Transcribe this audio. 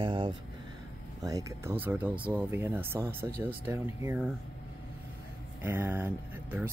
Have, like, those are those little Vienna sausages down here. And there's